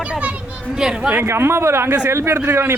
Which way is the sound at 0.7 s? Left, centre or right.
Centre.